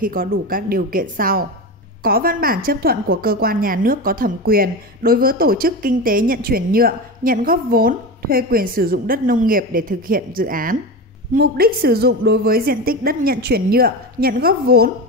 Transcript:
Khi có đủ các điều kiện sau. Có văn bản chấp thuận của cơ quan nhà nước có thẩm quyền đối với tổ chức kinh tế nhận chuyển nhượng, nhận góp vốn, thuê quyền sử dụng đất nông nghiệp để thực hiện dự án. Mục đích sử dụng đối với diện tích đất nhận chuyển nhượng, nhận góp vốn,